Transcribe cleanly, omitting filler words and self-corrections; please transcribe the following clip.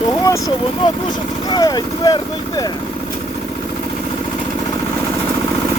Того, що воно дуже твердо йде.